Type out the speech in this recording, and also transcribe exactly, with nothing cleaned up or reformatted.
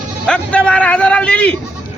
फक्त बारा हजाराला दिली.